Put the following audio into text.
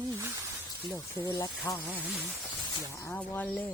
โลกคือละคร อย่าอาวรณ์เล